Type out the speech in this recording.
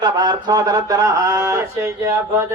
పార్థోదరద్దరః.